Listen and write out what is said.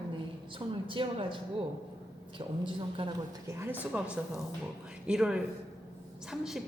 네, 손을 찧어가지고 이렇게 엄지손가락 어떻게 할 수가 없어서 뭐 1월 30.